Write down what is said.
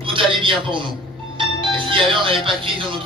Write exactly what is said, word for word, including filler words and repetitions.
Tout allait bien pour nous. Et s'il y avait, on n'avait pas Christ dans notre